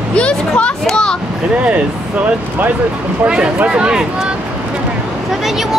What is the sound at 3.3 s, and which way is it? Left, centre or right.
Speech, centre.